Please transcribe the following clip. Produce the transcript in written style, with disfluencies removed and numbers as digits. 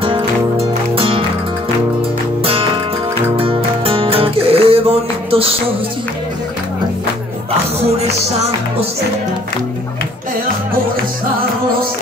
Qué bonito sos, debajo de San José, debajo de San José.